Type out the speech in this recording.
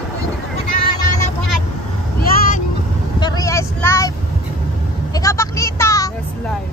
Hindi ko pa naalalaban. Yan. Korea is life. Ikaw, Baklita. Yes, life.